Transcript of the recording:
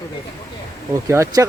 Okay, अच्छा.